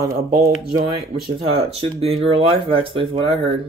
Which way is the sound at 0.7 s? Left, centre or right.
Right.